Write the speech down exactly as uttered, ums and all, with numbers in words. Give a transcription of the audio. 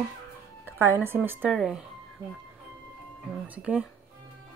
Kakain na si Mister eh. Uh, sige.